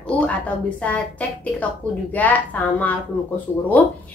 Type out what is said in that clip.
Atau bisa cek TikTokku juga sama Alfi Suru.